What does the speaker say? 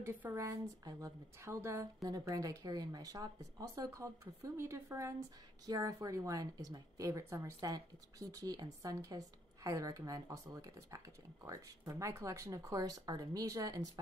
Di Firenze. I love Matelda. And then a brand I carry in my shop is also called Profumi di Firenze. Chiara 41 is my favorite summer scent. It's peachy and sun-kissed. Highly recommend. Also look at this packaging. Gorge. From my collection, of course, Artemisia.